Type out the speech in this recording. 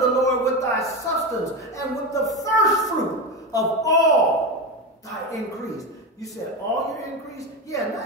The Lord with thy substance and with the first fruit of all thy increase. You said all your increase? Yeah, not